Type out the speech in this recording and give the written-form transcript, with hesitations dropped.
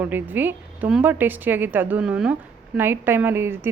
ತುಂಬ ಟೇಸ್ಟಿಯಾಗಿತ್ತು ಅದೂ. ನೈಟ್ ಟೈಮಲ್ಲಿ ಈ ರೀತಿ.